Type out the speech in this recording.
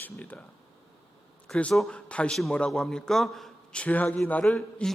것입니다. 그래서 다윗이 뭐라고 합니까? 죄악이 나를